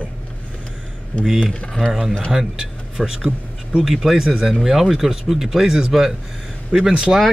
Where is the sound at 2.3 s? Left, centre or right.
Centre.